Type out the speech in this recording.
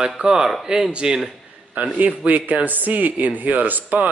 My car engine, and if we can see in here.